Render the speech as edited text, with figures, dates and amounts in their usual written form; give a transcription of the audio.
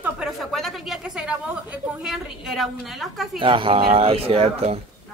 Pero se acuerda que el día que se grabó con Henry era una de las casi. Ajá, es cierto.